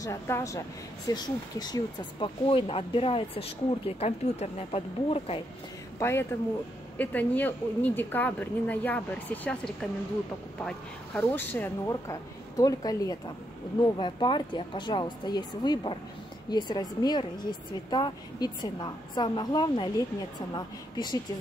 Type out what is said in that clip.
Ажиотажа. Все шубки шьются спокойно, отбираются шкурки компьютерной подборкой. Поэтому это не декабрь, не ноябрь. Сейчас рекомендую покупать. Хорошая норка только летом. Новая партия, пожалуйста, есть выбор, есть размеры, есть цвета и цена. Самое главное, летняя цена. Пишите.